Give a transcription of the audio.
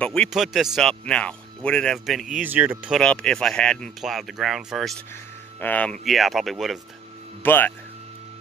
But we put this up now. Would it have been easier to put up if I hadn't plowed the ground first? Yeah, I probably would have. But